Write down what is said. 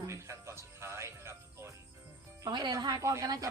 เป็นขั้นตอนสุดท้ายนะครับทุกคน ของไอเดนห้าก้อนก็น่าจะ